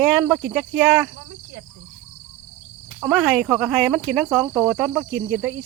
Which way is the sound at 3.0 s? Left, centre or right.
Centre.